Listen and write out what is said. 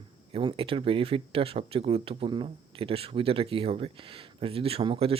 এবং এটার বেনিফিটটা সবচেয়ে গুরুত্বপূর্ণ, যেটা সুবিধাটা কী হবে, যদি সমকাজের।